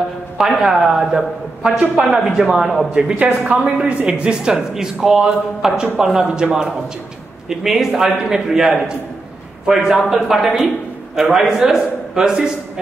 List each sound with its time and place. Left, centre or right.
0.4 s speech: centre
2.9 s speech: centre
3.2 s speech: right; by 12.8 s centre